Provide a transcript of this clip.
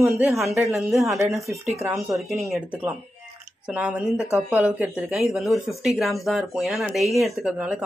வந்து 100லேருந்து 150 கிராம்ஸ் வரைக்கும் நீங்கள் எடுத்துக்கலாம். ஸோ நான் வந்து இந்த கப் அளவுக்கு எடுத்திருக்கேன். இது வந்து ஒரு 50 கிராம்ஸ் தான் இருக்கும். ஏன்னா நான் டெய்லியும் எடுத்துக்கிறதுனால.